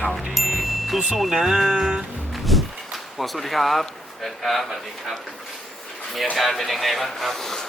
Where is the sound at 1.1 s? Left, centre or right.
Centre.